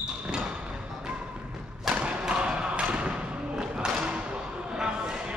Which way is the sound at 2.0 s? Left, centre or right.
Right.